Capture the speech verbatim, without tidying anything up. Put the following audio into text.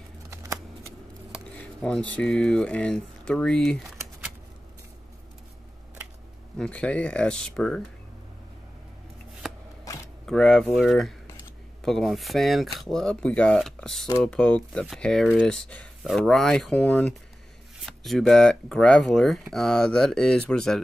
One, two, and three. Okay, Espurr, Graveler, Pokemon Fan Club. We got Slowpoke, the Paras, the Rhyhorn, Zubat, Graveler. Uh, that is, what is that?